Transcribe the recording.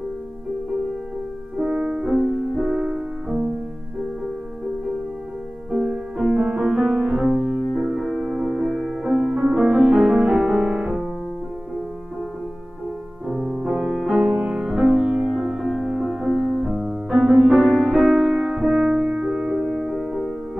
(no speech)